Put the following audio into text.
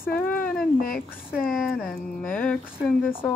And mixing and mixing this all.